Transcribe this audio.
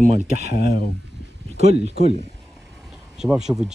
مال كحه الكل الكل. شباب شوف.